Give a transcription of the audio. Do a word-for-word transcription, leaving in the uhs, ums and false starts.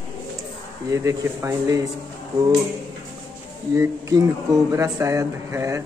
ये देखिए फाइनली इसको, ये किंग कोबरा शायद है।